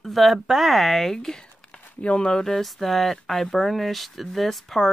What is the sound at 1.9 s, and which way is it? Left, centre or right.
Speech, left.